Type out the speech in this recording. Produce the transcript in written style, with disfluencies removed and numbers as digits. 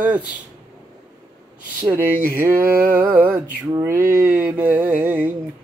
Sitting here dreaming.